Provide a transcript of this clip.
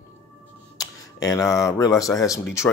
And I realized I had some Detroit